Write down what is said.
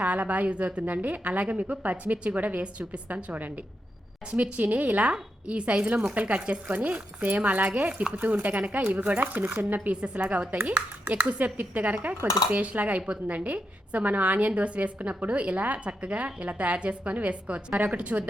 చాలా బాగా యూజ్ అవుతుందండి. అలాగే మీకు పచ్చిమిర్చి కూడా వేసి చూపిస్తాను చూడండి. పచ్చిమిర్చిని ఇలా ఈ సైజులో ముక్కలు కట్ చేసుకొని సేమ్ అలాగే తిప్పుతూ ఉంటే కనుక ఇవి కూడా చిన్న చిన్న పీసెస్ లాగా అవుతాయి. ఎక్కువసేపు తిప్పితే కనుక కొంచెం పేస్ట్ లాగా అయిపోతుందండి. సో మనం ఆనియన్ దోశ వేసుకున్నప్పుడు ఇలా చక్కగా ఇలా తయారు చేసుకొని వేసుకోవచ్చు. మరొకటి చూద్దాం.